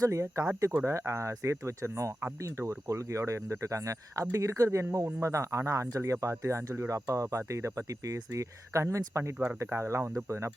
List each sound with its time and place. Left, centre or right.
0.0 s speech: right